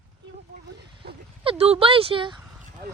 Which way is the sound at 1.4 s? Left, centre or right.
Centre.